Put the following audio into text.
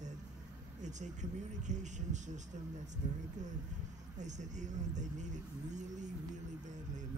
It's a communication system that's very good. I said, Elon, they need it really, really badly.